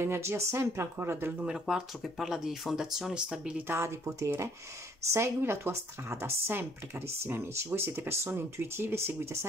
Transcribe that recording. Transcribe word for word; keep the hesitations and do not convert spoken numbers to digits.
L'energia sempre ancora del numero quattro che parla di fondazione, stabilità, di potere. Segui la tua strada, sempre, carissimi amici. Voi siete persone intuitive, seguite sempre.